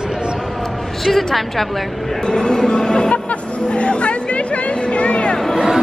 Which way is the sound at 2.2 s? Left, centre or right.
Centre.